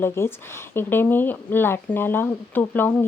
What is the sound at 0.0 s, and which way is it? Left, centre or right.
Speech, left.